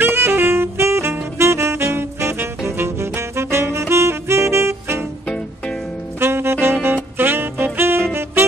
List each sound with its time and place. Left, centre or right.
0.0 s saxophone: right
6.1 s saxophone: right